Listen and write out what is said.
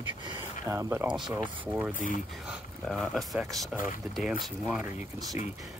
But also for the effects of the dancing water. You can see